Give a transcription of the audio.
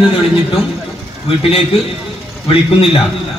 തെളിഞ്ഞിട്ടും വീട്ടിലേക്ക് വിളിക്കുന്നില്ല.